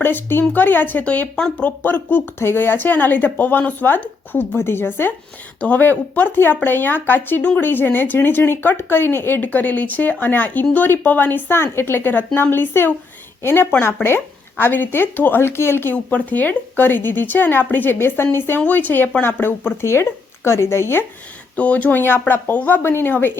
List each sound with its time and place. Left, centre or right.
0.0 s speech: left
21.5 s speech: centre